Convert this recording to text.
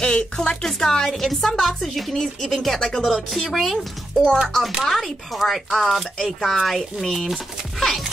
A collector's guide. In some boxes, you can even get like a little key ring or a body part of a guy named Hank.